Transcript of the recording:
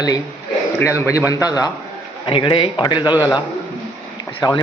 इकडे अजून भजी बनताच हा. आणि इकडे हॉटेल चालू झाला श्रावणी.